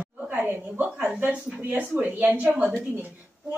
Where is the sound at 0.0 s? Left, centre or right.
Right.